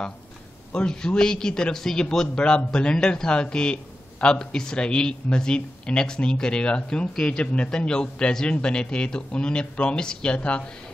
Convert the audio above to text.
और यूएई की तरफ से ये बहुत बड़ा ब्लंडर था कि अब इसराइल मज़ीद एनेक्स नहीं करेगा, क्योंकि जब नेतन्याहू प्रेसिडेंट बने थे तो उन्होंने प्रॉमिस किया था।